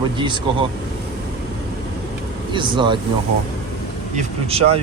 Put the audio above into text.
Водійського і заднього. І включаю.